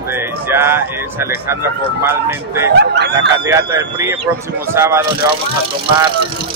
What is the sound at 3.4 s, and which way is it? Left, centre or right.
Speech, centre.